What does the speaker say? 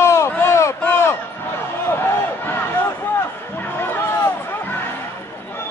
Pas.